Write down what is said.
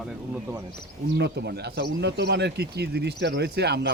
উন্নত মানের। উন্নত মানের। আচ্ছা, উন্নত মানের কি কি জিনিসটা রয়েছে আমরা।